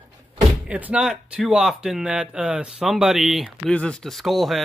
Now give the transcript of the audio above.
It's not too often that somebody loses to Skullhead.